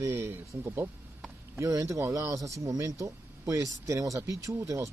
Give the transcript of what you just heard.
De Funko Pop. Y obviamente, como hablábamos hace un momento, pues tenemos a Pichu, tenemos